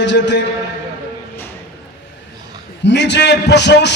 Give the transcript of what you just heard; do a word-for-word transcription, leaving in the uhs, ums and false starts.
যেতে নিজের প্রশংসা।